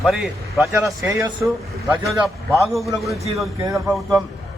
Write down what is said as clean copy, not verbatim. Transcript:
మరి ప్రజల శ్రేయస్సు, ప్రజల బాగోగుల గురించి ఈరోజు కేంద్ర ప్రభుత్వం.